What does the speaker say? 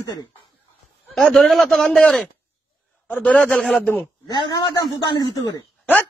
এ ধরে গেল তো বান্ধে ওরে, আর ধরে জেলখানার দিমু। জেলখানার দাম সুদানির ভিতরে। হ্যাঁ।